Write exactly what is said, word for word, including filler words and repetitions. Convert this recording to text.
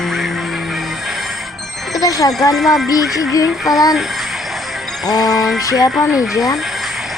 Arkadaşlar, galiba bir iki gün falan eee, şey yapamayacağım.